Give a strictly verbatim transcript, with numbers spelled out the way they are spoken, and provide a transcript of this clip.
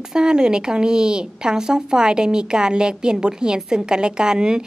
ສາຫາລືໃນຄັ້ງນີ້ ທັງສອງຝ່າຍໄດ້ມີການແລກປ່ຽນບົດຮຽນເຊິ່ງກັນແລະກັນ.